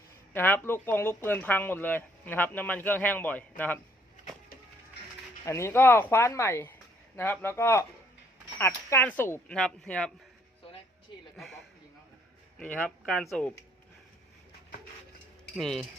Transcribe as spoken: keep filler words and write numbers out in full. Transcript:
นะครับ ลูกโป่งลูกปืนพังหมดเลยนะครับ น้ำมันเครื่องแห้งบ่อยนะครับ อันนี้ก็คว้านใหม่นะครับ แล้วก็อัดก้านสูบนะครับนี่ครับ โซนฉีดแล้วก็บล็อกยิงเอา นี่ครับก้านสูบ นี่